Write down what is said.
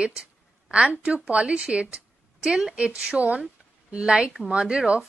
It and to polish it till it shone like mother of